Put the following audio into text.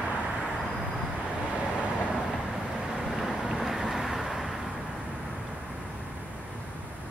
(no speech)